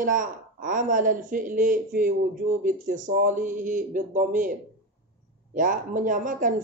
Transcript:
Amal al-fi'li fi wujub ittisalihi bid-dhamir. Ya, menyamakan.